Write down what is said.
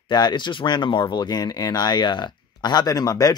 That it's just random Marvel again, and I have that in my bedroom.